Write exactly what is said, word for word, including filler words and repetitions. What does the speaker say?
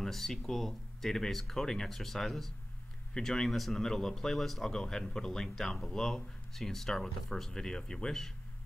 The S Q L database coding exercises. If you're joining this in the middle of a playlist, I'll go ahead and put a link down below so you can start with the first video if you wish.